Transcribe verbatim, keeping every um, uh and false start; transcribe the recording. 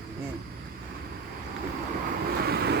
Ayan.